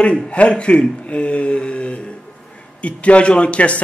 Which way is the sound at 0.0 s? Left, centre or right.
Left.